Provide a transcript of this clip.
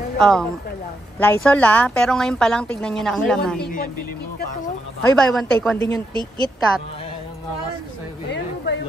Oh. Lysol ah, pero ngayon pa lang tignan nyo na ang laman. Ay, buy one take one din yung Kit Kat. Ayan mo ba yung